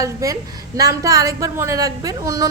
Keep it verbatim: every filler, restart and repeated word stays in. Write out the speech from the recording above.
আসবেন। নামটা আরেকবার মনে রাখবেন, অন্য।